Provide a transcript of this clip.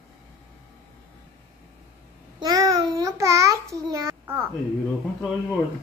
Não, não bate, não. Ó. Aí, virou o controle de volta.